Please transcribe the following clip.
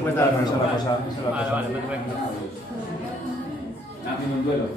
Esa es la cosa, esa es la cosa. Vale, perfecto. Están haciendo un duelo.